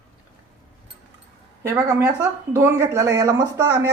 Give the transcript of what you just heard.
हे बघा, मी असं धुवून घेतलेलं आहे याला मस्त आणि.